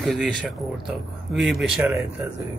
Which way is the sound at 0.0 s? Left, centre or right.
Centre.